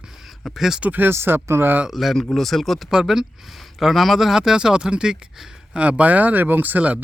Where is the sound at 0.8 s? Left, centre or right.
Right.